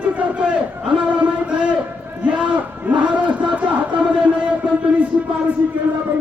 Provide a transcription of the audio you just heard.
करतोय. आम्हाला माहित आहे, या महाराष्ट्राच्या हातामध्ये नाही, पण तुम्ही शिफारशी केंद्रापर्यंत.